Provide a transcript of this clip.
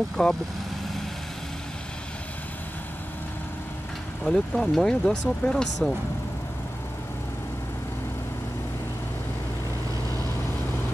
O cabo. Olha o tamanho dessa operação.